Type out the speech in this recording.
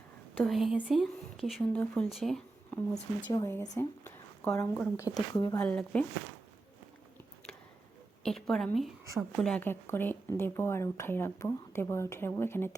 তো হয়ে গেছে, কি সুন্দর ফুলছে, মুচমুচে হয়ে গেছে। গরম গরম খেতে খুবই ভালো লাগবে। এরপর আমি সবগুলো এক এক করে দেবো আর উঠাই রাখবো, দেবো আর উঠিয়ে রাখবো। এখানে।